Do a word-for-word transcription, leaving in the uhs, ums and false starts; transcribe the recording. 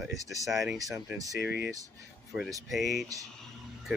Is deciding something serious for this page. Could